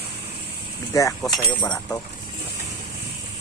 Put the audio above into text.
Bigay ako sa'yo barato.